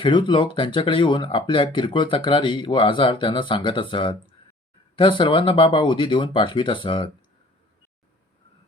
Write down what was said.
खेडूत लोक त्यांच्याकडे येऊन आपल्या किरकोळ तक्रारी व आजार त्यांना सांगत असत. त्या सर्वांना बाबा उदी देऊन पाठवीत असत.